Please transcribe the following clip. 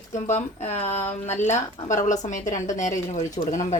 ക്കുമ്പം നല്ല വറവുള്ള സമയത്ത് 2 നേരം ഇതിന് ഒഴിച്ചു കൊടുക്കണം.